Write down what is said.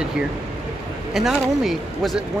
Here. And not only was it one